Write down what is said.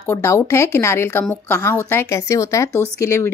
आपको डाउट है कि नारियल का मुख कहाँ होता है, कैसे होता है, तो उसके लिए वीडियो।